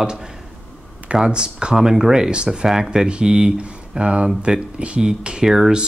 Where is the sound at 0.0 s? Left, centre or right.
Right.